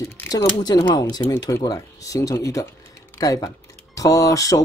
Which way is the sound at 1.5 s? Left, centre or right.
Left.